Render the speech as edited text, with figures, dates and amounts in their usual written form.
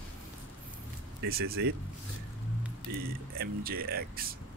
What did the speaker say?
This is it, the MJX.